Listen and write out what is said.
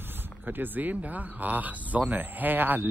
Könnt ihr sehen da? Ach, Sonne, herrlich.